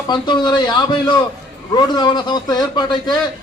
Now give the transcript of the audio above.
1950లో road రవాణా సంస్థ ఏర్పాటైతే.